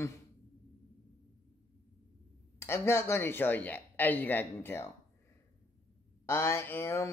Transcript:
I'm not going to show you yet, as you guys can tell. I am